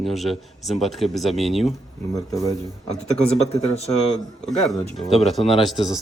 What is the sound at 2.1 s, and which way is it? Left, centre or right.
Speech, centre.